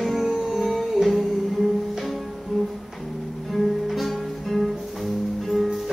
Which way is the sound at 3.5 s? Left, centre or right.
Centre.